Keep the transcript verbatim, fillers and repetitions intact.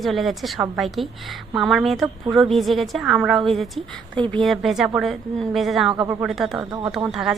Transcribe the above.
চলে গেছে সবাইকেই। মামার মেয়ে তো পুরো ভিজে গেছে, আমরাও ভিজেছি। তো এই ভেজা পরে, ভেজা জামা কাপড় পরে তো অতক্ষণ থাকা।